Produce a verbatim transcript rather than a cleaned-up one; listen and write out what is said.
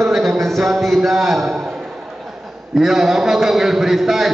Le comenzó a tirar. Yo, vamos con el freestyle.